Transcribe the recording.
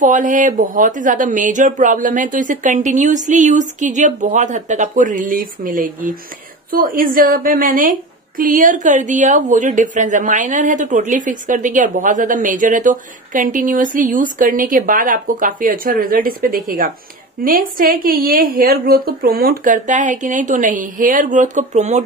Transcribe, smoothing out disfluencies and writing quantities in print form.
Fall है, बहुत ही ज्यादा मेजर प्रॉब्लम है, तो इसे कंटिन्यूअसली यूज कीजिए, बहुत हद तक आपको रिलीफ मिलेगी। सो इस जगह पे मैंने क्लियर कर दिया वो जो डिफरेंस है, माइनर है तो टोटली फिक्स कर देगी और बहुत ज्यादा मेजर है तो कंटिन्यूअसली यूज करने के बाद आपको काफी अच्छा रिजल्ट इस पे देखेगा। नेक्स्ट है कि ये हेयर ग्रोथ को प्रमोट करता है कि नहीं, तो नहीं, हेयर ग्रोथ को प्रमोट।